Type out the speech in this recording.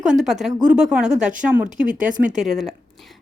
வந்து பார்த்தீங்கன்னா குரு பகவானுக்கும் தட்சிணாமூர்த்திக்கும் வித்தியாசமே தெரியறதில்ல.